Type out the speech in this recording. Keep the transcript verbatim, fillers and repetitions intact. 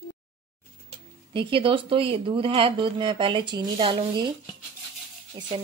देखिए दोस्तों, ये दूध है। दूध में मैं पहले चीनी डालूंगी, इसे।